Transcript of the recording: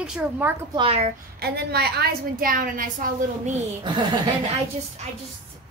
Picture of Markiplier, and then my eyes went down and I saw little me, and I just.